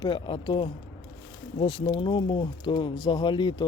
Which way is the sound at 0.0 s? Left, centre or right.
Centre.